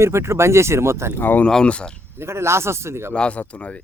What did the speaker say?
మీరు పెట్టుడు బంద్ చేసారు మొత్తానికి. అవును అవును సార్. ఎందుకంటే లాస్ వస్తుంది కాబట్టి. లాస్ వస్తున్నది.